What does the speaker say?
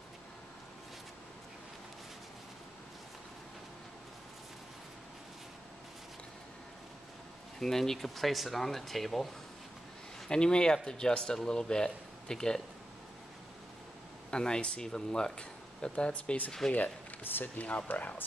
And then you could place it on the table. And you may have to adjust it a little bit to get a nice even look. But that's basically it, the Sydney Opera House.